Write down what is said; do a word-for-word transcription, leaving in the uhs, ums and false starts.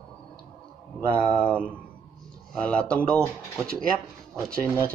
Và là tông đô có chữ F ở trên.